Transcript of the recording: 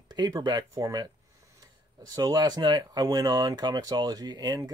paperback format. So last night I went on Comixology and